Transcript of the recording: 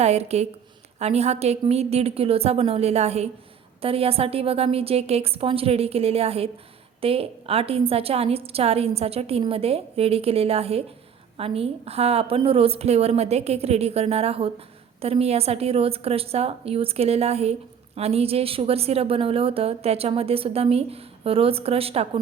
Tyre cake आणि हा cake मी 1.5 किलोचा बनवलेला आहे. तर यासाठी बघा, मी जे cake sponge ready केलेले आहेत ते 8 इंचाच्या आणि 4 इंचाच्या टीनमध्ये रेडी केलेलं आहे आणि हा आपण रोज फ्लेवरमध्ये केक रेडी करणार आहोत. तर मी यासाठी रोज क्रशचा यूज केलेला आहे आणि जे शुगर सिरप बनवलं होतं त्याच्यामध्ये सुद्धा मी रोज क्रश टाकून.